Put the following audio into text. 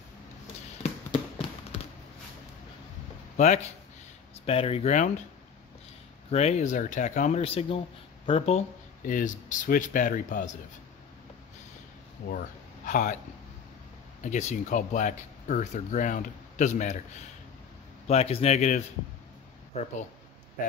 Black is battery ground. Gray is our tachometer signal. Purple is switch battery positive or hot. I guess you can call black earth or ground. Doesn't matter. Black is negative, purple.